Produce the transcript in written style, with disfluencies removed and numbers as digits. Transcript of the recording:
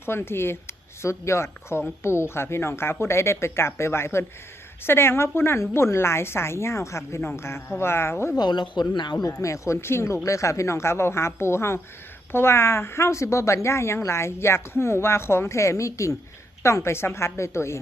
คนที่สุดยอดของปู่ค่ะพี่น้องค่ะ ผู้ใดได้ไปกราบไปไหว้เพิ่น แสดงว่าผู้นั้นบุญหลายสายยาวค่ะพี่น้องค่ะ เพราะว่าโอ้ยเว้าแล้วขนหนาวลุกแม่ ขนคิงลุกเลยค่ะพี่น้องค่ะ เว้าหาปู่เฮา เพราะว่าเฮาสิบ่บรรยายหยังหลาย อยากฮู้ว่าของแท้มีจริง ต้องไปสัมผัสด้วยตัวเอง